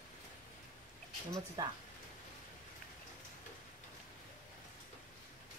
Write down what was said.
有没有知道？